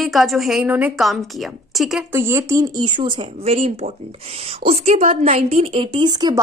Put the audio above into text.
का जो है इन्होंने काम किया, ठीक है। तो ये तीन इश्यूज हैं, वेरी इंपॉर्टेंट। उसके बाद 1980s के